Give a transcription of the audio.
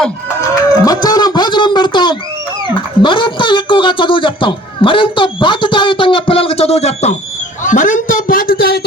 మధ్యాహ్నం భోజనం పెడతాం, మరింత ఎక్కువగా చదువు చెప్తాం, మరింత బాధ్యతాయుతంగా పిల్లలకు చదువు చెప్తాం, మరింత బాధ్యతాయుతంగా.